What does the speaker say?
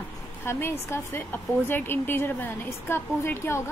हमें इसका फिर अपोजिट इंटीजर बनाना है। इसका अपोजिट क्या होगा?